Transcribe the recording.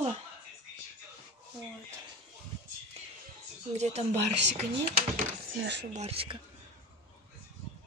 Вот. Где там Барсика нет? Наша Барсика.